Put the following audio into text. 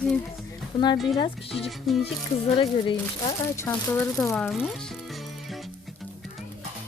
Bunlar biraz küçücük minicik kızlara göreymiş. Aa, çantaları da varmış.